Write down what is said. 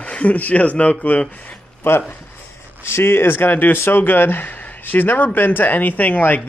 She has no clue, but she is gonna do so good. She's never been to anything like